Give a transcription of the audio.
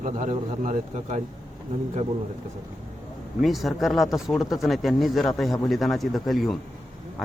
धारेवर धरणार आहेत का, काय नवीन काय बोलणार आहेत का सरकार? मी सरकारला आता सोडतच नाही. त्यांनी जर आता ह्या बलिदानाची दखल घेऊन.